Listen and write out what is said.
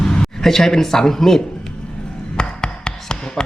ให้ใช้เป็นสันมีด สับลงไป